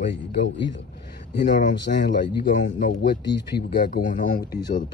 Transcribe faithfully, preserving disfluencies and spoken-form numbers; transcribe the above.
Way it go either. You know what I'm saying? Like, you gonna know what these people got going on with these other